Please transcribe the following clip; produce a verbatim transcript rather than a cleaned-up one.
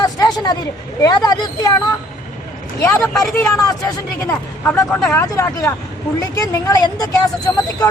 Station അതിര് ഏത് അതിർത്തിയാണോ, ഏത് പരിധിയിലാണോ ആ സ്റ്റേഷൻ ഇരിക്കുന്നത്, അവിടെ കൊണ്ട് ഹാജരാക്കുക. പുള്ളിക്ക് നിങ്ങൾ എന്ത് കേസ് ചുമത്തിക്കോളൂ.